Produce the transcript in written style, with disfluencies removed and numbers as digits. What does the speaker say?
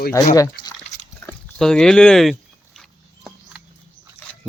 এদিকে আয়। কোথায় গেলি রে?